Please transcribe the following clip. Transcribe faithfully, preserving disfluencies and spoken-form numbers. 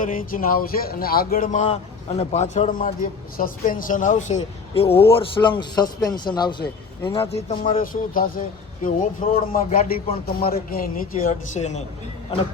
ઇંચના આવશે અને આગળમાં અને પાછળમાં જે સસ્પેન્શન આવશે એ ઓવરસ્લંગ સસ્પેન્શન આવશે. એનાથી તમારે શું થશે કે ઓફરોડમાં ગાડી પણ તમારે ક્યાંય નીચે અડશે નહીં અને.